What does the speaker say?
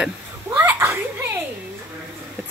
What are they? It's